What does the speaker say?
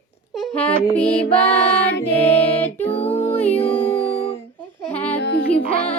Happy birthday to you, happy.